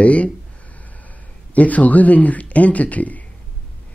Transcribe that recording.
It's a living entity.